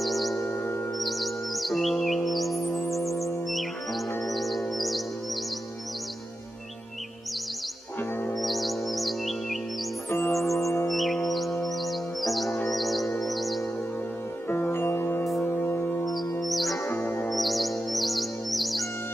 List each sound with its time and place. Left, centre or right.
0.0 s music: centre
8.5 s chirp: centre
8.9 s music: centre
10.0 s music: left
10.9 s music: centre
14.5 s music: left
16.4 s music: centre
16.8 s music: left
17.3 s chirp: centre